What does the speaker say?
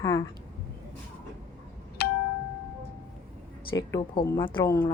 ค่ะ เช็คดูผมว่าตรง